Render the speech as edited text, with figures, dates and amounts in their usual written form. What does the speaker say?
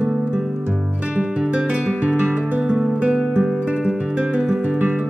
(no speech)